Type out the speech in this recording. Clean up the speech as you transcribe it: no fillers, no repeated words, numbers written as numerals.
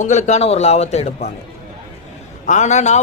அவங்களுக்கான ஒரு லாபத்தை எடுப்பாங்க. ஆனால் நான்